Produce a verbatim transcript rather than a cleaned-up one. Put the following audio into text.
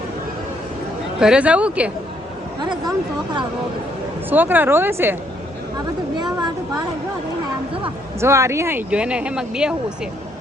ઘરે જવું કે? ઘરે જાઉં, છોકરા રોવે. છોકરા રોવે છે. આ બધું બે વાર ભાડે જો રે આમ જોવા. જો આ રિહાઈ ગયો, એને એમાં બેહવું છે.